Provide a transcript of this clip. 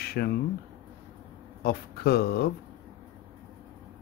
Of curve.